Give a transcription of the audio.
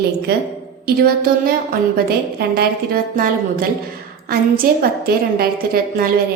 ലേക്ക് 21/9/2024 മുതൽ 5/10/2024 വരെ.